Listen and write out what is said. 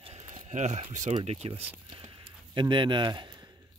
It was so ridiculous. And then